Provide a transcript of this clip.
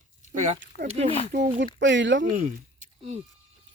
Kaya? Tugot pa ilang.